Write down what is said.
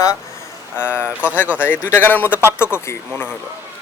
কথায় কথায়, এই দুইটা গানের মধ্যে পার্থক্য কি মনে হলো?